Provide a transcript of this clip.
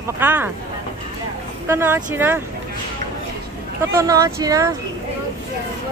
Mà ca. Có nó chi nè? Có tôi nó chi nè?